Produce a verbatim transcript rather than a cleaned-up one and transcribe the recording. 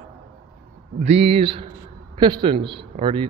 These pistons already.